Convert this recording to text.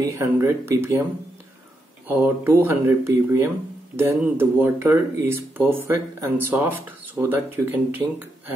300 ppm or 200 ppm, then the water is perfect and soft so that you can drink.